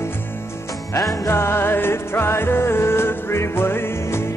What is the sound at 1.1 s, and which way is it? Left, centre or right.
Music, left.